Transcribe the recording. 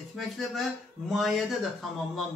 Etməklə və mayədə də tamamlanmayan.